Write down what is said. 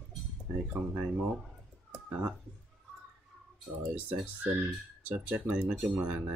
2021 đó. Rồi section subject này, nói chung là.